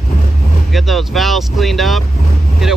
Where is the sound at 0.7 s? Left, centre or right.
Centre.